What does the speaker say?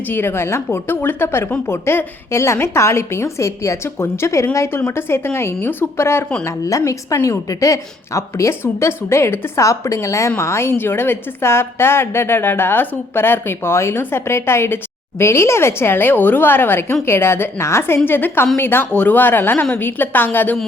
ஜீரகம் எல்லாம் போட்டு உளுத்தப்பருப்பும் போட்டு எல்லாமே தாளிப்பையும் சேர்த்தியாச்சு. கொஞ்சம் பெருங்காயத்தூள் மட்டும் சேர்த்துங்க, இன்னும் சூப்பராக இருக்கும். நல்லா மிக்ஸ் பண்ணி விட்டுட்டு அப்படியே சுட சுட எடுத்து சாப்பிடுங்களேன். மாயிஞ்சியோட வச்சு சாப்பிட்டா அடடடடா சூப்பராக இருக்கும். இப்போ ஆயிலும் செப்பரேட் ஆகிடுச்சு. வெளியில் வச்சாலே ஒரு வாரம் வரைக்கும் கெடாது. நான் செஞ்சது கம்மி தான். ஒரு வாரம்லாம் நம்ம வீட்டில் தாங்காது.